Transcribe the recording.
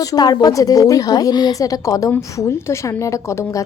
তারপর যেতে যেতেই হয় নিয়েছে একটা কদম ফুল। তো সামনে একটা কদম গাছ।